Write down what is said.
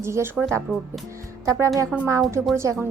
জিজ্ঞেস করে তারপরে উঠবে। তারপরে আমি এখন মা উঠে পড়েছি, এখন।